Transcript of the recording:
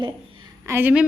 আর এই যে।